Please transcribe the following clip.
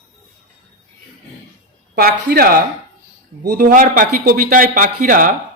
পাখিরা, বুধহার পাখি কবিতায় পাখিরা।